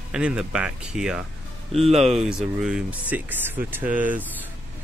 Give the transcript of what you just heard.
And in the back here, loads of room, 6-footers.